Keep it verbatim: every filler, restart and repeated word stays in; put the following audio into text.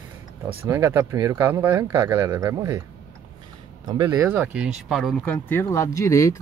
Então se não engatar primeiro, o carro não vai arrancar, galera, vai morrer. Então beleza, ó, aqui a gente parou no canteiro, lado direito.